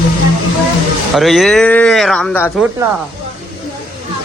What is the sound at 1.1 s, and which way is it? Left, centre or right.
Speech, centre.